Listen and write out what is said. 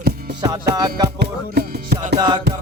সাদা কাপড়, সাদা।